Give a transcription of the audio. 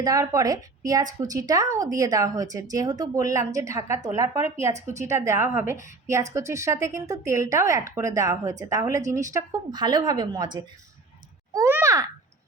দেওয়ার পরে পেঁয়াজ কুচিটাও দিয়ে দেওয়া হয়েছে। যেহেতু বললাম যে ঢাকা তোলার পরে পেঁয়াজ কুচিটা দেওয়া হবে, পেঁয়াজ কুচির সাথে কিন্তু তেলটাও অ্যাড করে দেওয়া হয়েছে, তাহলে জিনিসটা খুব ভালোভাবে মজে। উমা।